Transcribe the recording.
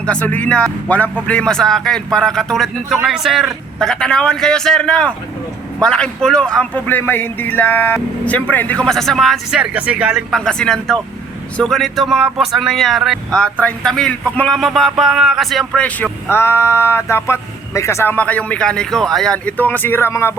Gasolina, walang problema sa akin. Para katulad nito kay sir. Taga-Tanawan kayo, sir, no? Malaking pulo. Ang problema ay hindi lang. Siyempre, hindi ko masasamahan si sir kasi galing Pangasinan to. So ganito mga boss ang nangyari. 30 mil. Pag mga mababa nga kasi ang presyo, dapat may kasama kayong mekaniko. Ayan, ito ang sira mga boss.